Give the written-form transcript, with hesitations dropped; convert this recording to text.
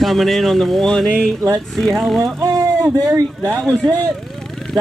Coming in on the 1-8. Let's see how well. Oh, there, that was it.